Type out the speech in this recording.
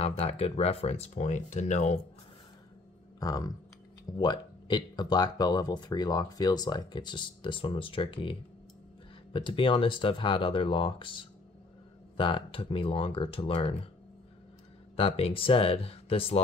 Have that good reference point to know what a Blackbelt level 3 lock feels like. It's just this one was tricky. But to be honest, I've had other locks that took me longer to learn. That being said, this lock